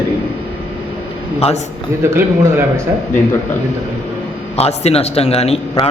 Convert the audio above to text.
జరిగింది. దీంతో కలిపి 350 సార్. దీంతో కలిపి. ఆస్తి నష్టం కానీ ప్రాణ.